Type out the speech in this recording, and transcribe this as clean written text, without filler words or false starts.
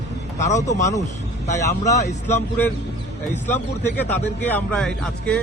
তারাও তো মানুষ। তাই আমরা ইসলামপুর থেকে তাদেরকে আমরা আজকে।